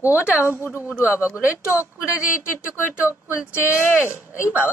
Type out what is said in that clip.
কোথায় আমার বুডু বুডু বাবাগুলো? এই চোখ খুলে যে একটু একটু করে চোখ খুলছে। এই বাবা।